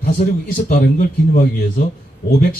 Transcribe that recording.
다스리고 있었다는 걸 기념하기 위해서.